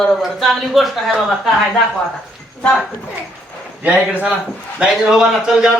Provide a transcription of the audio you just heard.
बरोबर, चांगली गोष्ट आहे बाबा. काय आहे दाखवा आता, चला. या इकडे चला, लाईन उभा ना, चल जाऊ.